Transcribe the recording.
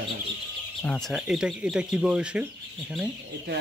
আচ্ছা, এটা কি বয়সের এখানে? এটা।